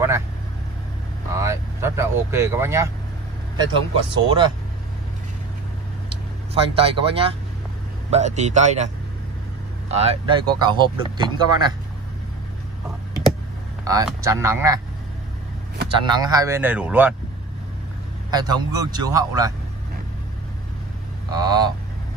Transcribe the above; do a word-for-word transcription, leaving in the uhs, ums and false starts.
Này. Đấy, rất là ok các bác nhá. Hệ thống quả số đây. Phanh tay các bác nhá. Bệ tì tay này. Đấy, đây có cả hộp đựng kính các bác này. Đấy, chắn nắng này. Chắn nắng hai bên đầy đủ luôn. Hệ thống gương chiếu hậu này. Đó.